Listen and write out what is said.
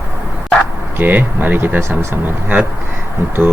Okey, mari kita sama-sama lihat untuk.